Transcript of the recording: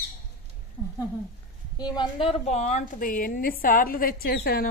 ఈ మందార బాగుంటుంది, ఎన్నిసార్లు తెచ్చేసాను.